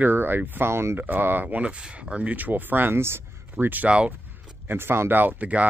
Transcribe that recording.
I found one of our mutual friends reached out and found out the guy.